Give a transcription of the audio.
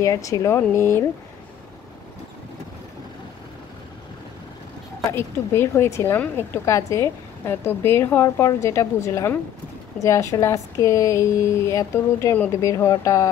ছিল নীল। একটু বের হয়েছিলাম একটু কাজে, তো বের হওয়ার পর যেটা বুঝলাম যে আসলে আজকে এই এত রোদের মধ্যে বের হওয়াটা।